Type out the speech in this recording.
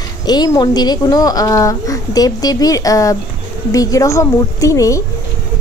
এই মন্দিরে কোনো দেবদেবীর বিগ্রহ মূর্তি নেই।